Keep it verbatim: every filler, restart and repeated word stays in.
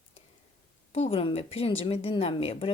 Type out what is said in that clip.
Bulgurumu ve pirincimi dinlenmeye bırakıyorum.